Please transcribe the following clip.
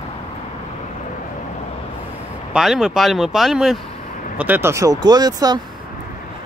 Пальмы, пальмы, пальмы. Вот это шелковица.